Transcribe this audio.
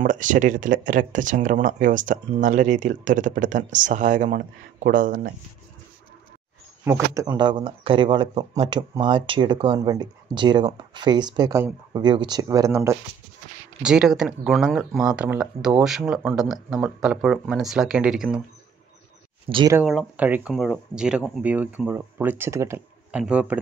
നമ്മുടെ ശരീരത്തിലെ രക്തചംക്രമണ വ്യവസ്ഥ നല്ല രീതിയിൽ ത്വരിതപ്പെടുത്താൻ സഹായകമാണ്. കൂടാതെ തന്നെ മുഖത്ത് ഉണ്ടാകുന്ന കരിവാളിപ്പും മറ്റും മാറ്റിയെടുക്കുവാൻ വേണ്ടി ജീരകം ഫേസ് പാക്കായും ഉപയോഗിച്ച് വരുന്നുണ്ട്. ജീരകത്തിന് ഗുണങ്ങൾ മാത്രമല്ല ദോഷങ്ങൾ ഉണ്ടെന്ന് നമ്മൾ പലപ്പോഴും മനസ്സിലാക്കേണ്ടിയിരിക്കുന്നു. ജീരകവെള്ളം കഴിക്കുമ്പോഴോ ജീരകം ഉപയോഗിക്കുമ്പോഴോ പുളിച്ചു തികട്ടൽ അനുഭവപ്പെടുന്ന.